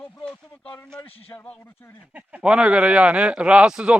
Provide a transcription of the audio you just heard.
Toprağı olsun mu karınları şişer bak onu söyleyeyim. Ona göre yani rahatsız ol.